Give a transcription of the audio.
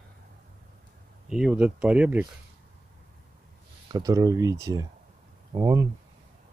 И вот этот поребрик, который вы видите, он